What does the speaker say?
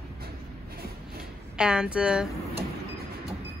And